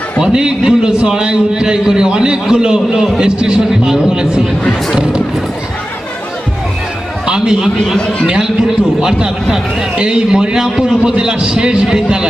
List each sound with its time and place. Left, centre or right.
0.2 s a man's voice: centre
7.3 s a man's voice: centre
7.9 s a man's voice: centre
9.0 s a man's voice: centre